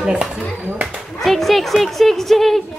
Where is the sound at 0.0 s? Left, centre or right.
Centre.